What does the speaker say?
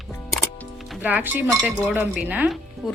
ದ್ರಾಕ್ಷಿ ಮತ್ತು ಗೋಡಂಬಿನ.